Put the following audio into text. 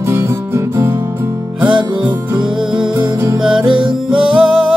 하고픈 말은.